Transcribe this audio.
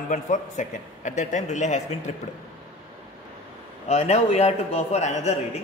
114 second. At that time relay has been tripped. Now we have to go for another reading.